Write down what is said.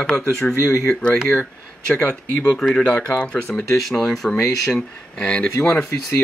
Wrap up this review right here. Check out ebookreader.com for some additional information. And if you want to see